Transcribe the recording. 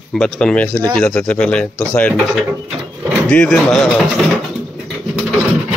बचपन में ऐसे लेके जाते थे पहले, तो साइड में से धीरे धीरे मारा आराम से।